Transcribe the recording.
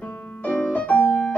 (no speech)